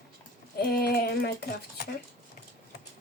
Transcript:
Minecrafcie.